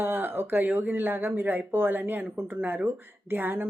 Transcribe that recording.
ఒక యోగినిలాగా మీరు అయిపోవాలని అనుకుంటున్నారు. ధ్యానం.